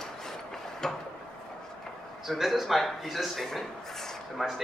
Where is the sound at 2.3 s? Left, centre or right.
Centre.